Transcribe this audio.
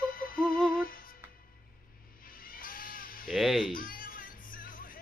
Hey.